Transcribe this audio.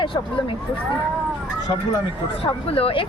সবগুলো মেক করছি। সবগুলো আমি করছি। সবগুলো।